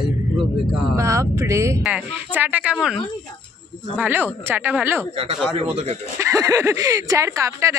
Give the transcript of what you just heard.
পুরো বেকার। বাপরে। হ্যাঁ, চাটা কেমন? ভালো? চাটা ভালো? চাটা কফির মতো খেতে। চায়ের কাপটা।